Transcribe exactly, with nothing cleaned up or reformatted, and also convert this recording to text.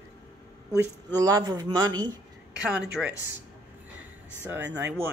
with the love of money can't address. So, and they won't.